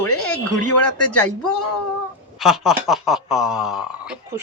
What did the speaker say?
ওরে ঘুড়ি ওড়াতে যাইবো। হা হা হা হা হা। খুব।